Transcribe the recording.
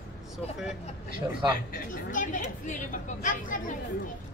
סופי. שלך. אף אחד לא יזכה.